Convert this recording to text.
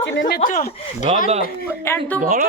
নে, চ। ধর ধর। একদম। ধরো।